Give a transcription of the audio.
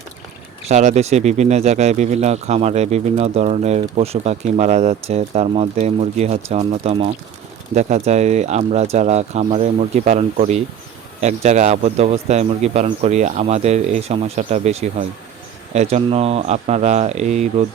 সারা দেশে বিভিন্ন জায়গায় বিভিন্ন খামারে বিভিন্ন ধরনের পশু পাখি মারা যাচ্ছে, তার মধ্যে মুরগি হচ্ছে অন্যতম। দেখা যায় আমরা যারা খামারে মুরগি পালন করি, এক জায়গায় আবদ্ধ অবস্থায় মুরগি পালন করি, আমাদের এই সমস্যাটা বেশি হয়। এজন্য আপনারা এই রোদ।